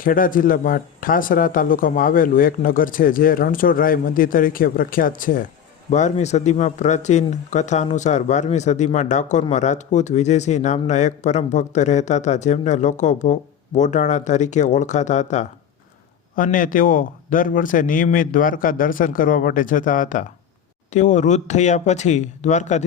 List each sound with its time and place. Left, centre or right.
0.0 s speech: left